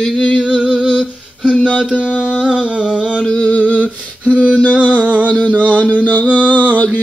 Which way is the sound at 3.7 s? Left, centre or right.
Left.